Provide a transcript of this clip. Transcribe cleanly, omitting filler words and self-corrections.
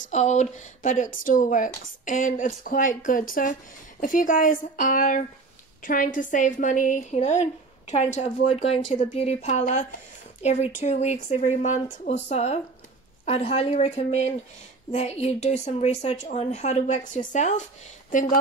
Old, but it still works and it's quite good. So if you guys are trying to save money, you know, trying to avoid going to the beauty parlor every 2 weeks, every month or so, I'd highly recommend that you do some research on how to wax yourself. Then go